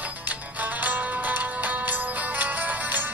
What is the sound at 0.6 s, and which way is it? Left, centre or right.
Music, right.